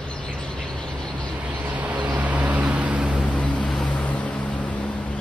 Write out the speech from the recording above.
(no speech)